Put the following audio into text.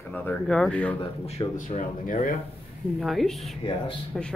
Another video that will show the surrounding area. Nice. Yes.